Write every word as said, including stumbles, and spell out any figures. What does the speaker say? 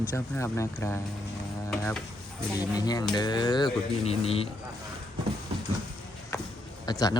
เจ้าภาพนะครับอยู่ดีมีแห้งเด้อคุณพี่นี้นี้ อาจารย์